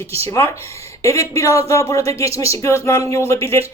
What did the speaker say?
Kişi var. Evet, biraz daha burada geçmişi gözlemliyor olabilir.